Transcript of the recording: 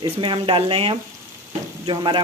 इसमें हम डाल रहे हैं अब जो हमारा।